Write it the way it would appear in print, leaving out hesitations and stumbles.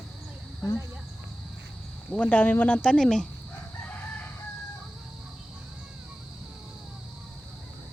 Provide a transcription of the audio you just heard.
Hmm? Oh, ang dami mo ng tanim eh.